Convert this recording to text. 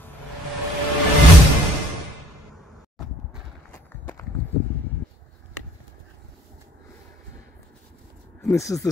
And this is the